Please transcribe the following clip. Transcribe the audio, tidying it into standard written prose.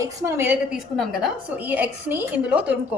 Eggs మనం ఏదైతే తీసుకున్నాం కదా, సో ఈ ఎగ్స్ని ఇందులో తురుముకో.